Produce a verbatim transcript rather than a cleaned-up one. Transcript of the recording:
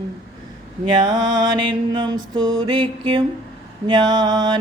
ഞാനെന്നും സ്തുതിക്കും ഞാൻ.